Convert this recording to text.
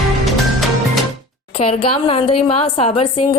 Khergam નાંદઈમાં સાબરસિંહ.